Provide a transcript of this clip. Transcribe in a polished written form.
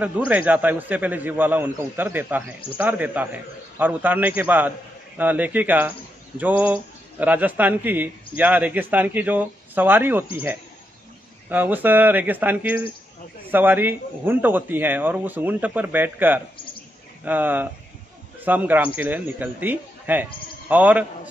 दूर रह जाता है, उससे पहले जीप वाला उनको उतार देता है। और उतारने के बाद लेखिका जो राजस्थान की या रेगिस्तान की जो सवारी होती है, उस रेगिस्तान की सवारी ऊँट होती है और उस ऊँट पर बैठकर समग्राम के लिए निकलती है। और।